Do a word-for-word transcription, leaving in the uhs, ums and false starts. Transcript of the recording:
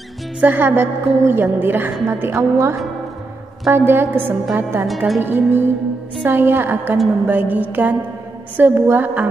Sahabatku yang dirahmati Allah, pada kesempatan kali ini saya akan membagikan sebuah